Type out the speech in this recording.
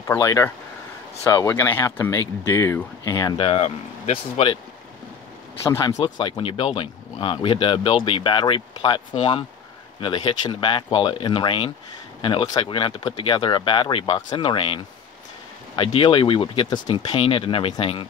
Supralator. So we're gonna have to make do, and this is what it sometimes looks like when you're building. We had to build the battery platform, you know, the hitch in the back while in the rain, and it looks like we're gonna have to put together a battery box in the rain. Ideally, we would get this thing painted and everything.